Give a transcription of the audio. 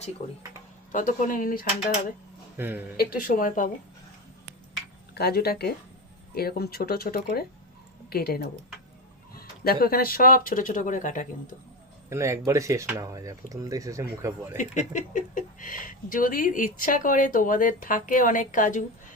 করি, ততক্ষণে নিনি ঠান্ডা হবে, একটু সময় পাবো। কাজুটাকে এরকম ছোট ছোট করে কেটে নেব। দেখো এখানে সব ছোট ছোট করে কাটা, কিন্তু কেন একবারে শেষ না হয়ে যায়, প্রথম থেকে শেষে মুখে পড়ে। যদি ইচ্ছা করে তোমাদের থাকে অনেক কাজু,